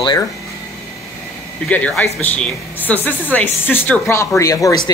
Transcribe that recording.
Later, you get your ice machine. So this is a sister property of where we stayed.